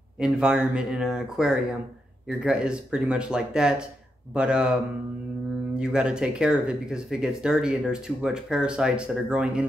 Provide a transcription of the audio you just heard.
environment in an aquarium. Your gut is pretty much like that, but you got to take care of it, because if it gets dirty and there's too much parasites that are growing in